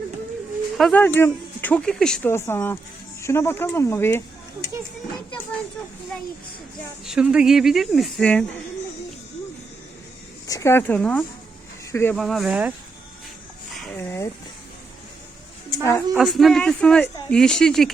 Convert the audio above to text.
Hazar'cığım çok yakıştı o sana. Şuna bakalım mı bir? Bu kesinlikle bana çok güzel yakışacak. Şunu da giyebilir misin? Çıkart onu. Şuraya bana ver. Evet. Aslında bir de sana yeşil ceket.